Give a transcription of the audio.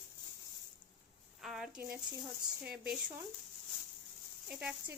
আর কিনেছি হচ্ছে বেসন। এটা অ্যাকচুয়ালি।